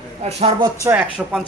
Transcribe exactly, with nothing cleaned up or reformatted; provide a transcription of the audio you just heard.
সর্বোচ্চ একশো পঞ্চাশ।